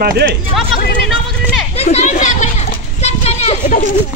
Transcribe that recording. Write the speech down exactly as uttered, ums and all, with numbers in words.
माथि। नपक्रिने नपक्रिने।